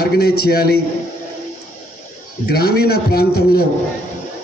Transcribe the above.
Organise చేయాలి. గ్రామీణ ప్రాంతంలో.